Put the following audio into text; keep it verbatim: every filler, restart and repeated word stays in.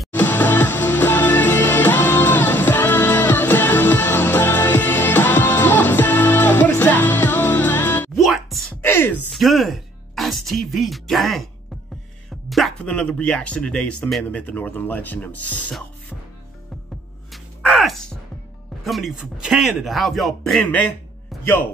What is that? What is good, S T V gang? Back with another reaction today. It's the man, the myth, the northern legend himself, S! Coming to you from Canada. How have y'all been, man? Yo.